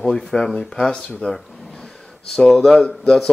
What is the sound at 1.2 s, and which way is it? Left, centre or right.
Speech, left.